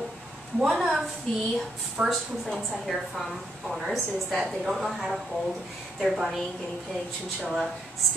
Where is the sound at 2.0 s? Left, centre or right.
Centre.